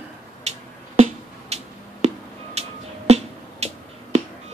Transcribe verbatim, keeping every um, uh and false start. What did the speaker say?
(no speech)